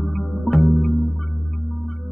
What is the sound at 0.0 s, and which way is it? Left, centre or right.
Music, centre.